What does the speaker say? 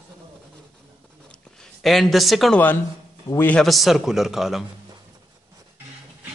And the second one, we have a circular column.